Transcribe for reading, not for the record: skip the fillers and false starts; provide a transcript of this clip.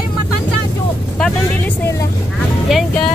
Matanda, Jo. Ba't ang bilis nila? Yan guys.